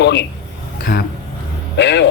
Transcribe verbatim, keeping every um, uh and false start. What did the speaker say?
น ครับ เออ